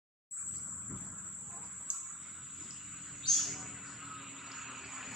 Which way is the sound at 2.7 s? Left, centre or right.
Centre.